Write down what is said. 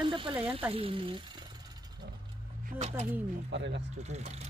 Ganda pala yan, tahimik. Ano tahimik? Pa-relax ko to eh.